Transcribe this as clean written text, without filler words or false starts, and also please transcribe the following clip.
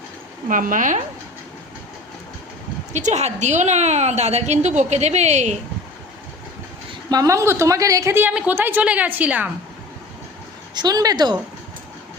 মাম্মা, কিছু হাত দিও না, দাদা কিন্তু বকে দেবে। মাম্মাম গো, তোমাকে রেখে দিয়ে আমি কোথায় চলে গেছিলাম শুনবে তো?